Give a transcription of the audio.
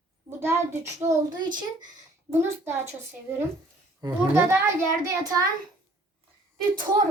Bu daha güçlü olduğu için bunu daha çok seviyorum. Burada da yerde yatan bir Thor.